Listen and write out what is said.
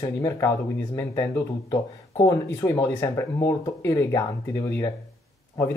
Di mercato, quindi smentendo tutto con i suoi modi sempre molto eleganti, devo dire.